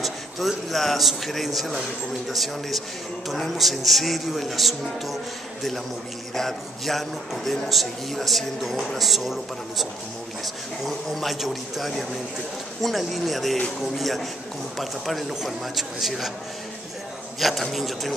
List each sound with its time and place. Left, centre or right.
0.0 s a man's voice: centre
17.4 s a man's voice: centre